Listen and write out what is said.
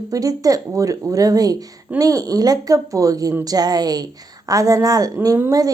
பிடித்த ஒரு உறவை நீ இழக்கப் போகின்றாய். அதனால் நிம்மதி.